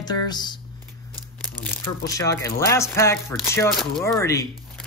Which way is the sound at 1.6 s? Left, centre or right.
Centre.